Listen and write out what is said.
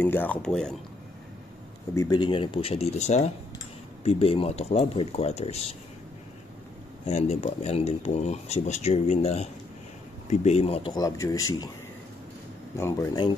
Gako po yan. Mabibili nyo rin po siya dito sa PBA Moto Club Headquarters. Ayan din po. Meron din pong si Boss Jerwin na PBA Moto Club jersey. Number 19.